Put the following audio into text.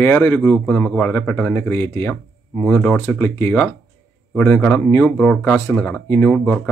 വേറൊരു ഗ്രൂപ്പ് നമുക്ക് വളരെ പെട്ടെന്ന് തന്നെ ക്രിയേറ്റ് ചെയ്യാം. 3 ഡോട്ട്സ് ക്ലിക്ക് ചെയ്യുക. ഇവിടെ നിന്ന് കാണാം ന്യൂ ബ്രോഡ്കാസ്റ്റ് എന്ന് കാണാം. ഈ ന്യൂ